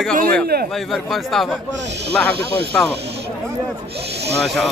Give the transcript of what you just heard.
أخويا، الله يبارك خويا مصطفى، الله يحفظك خويا مصطفى، ما شاء.